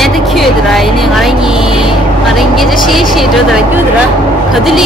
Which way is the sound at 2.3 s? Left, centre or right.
Centre.